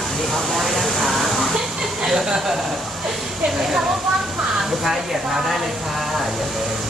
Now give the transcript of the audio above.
นี่เอาได้นะคะ เห็นไหมคะว่ากว้างขวาง ลูกค้าเหยียดเท้าได้เลยค่ะเหยียดเลย